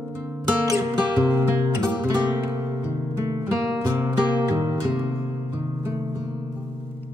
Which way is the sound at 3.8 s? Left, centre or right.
Right.